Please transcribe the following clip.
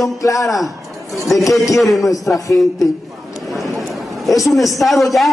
Clara de qué quiere nuestra gente. Es un estado ya.